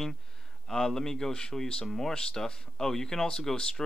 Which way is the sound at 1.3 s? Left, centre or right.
Left.